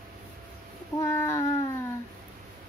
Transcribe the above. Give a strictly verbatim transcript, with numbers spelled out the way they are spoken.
哇！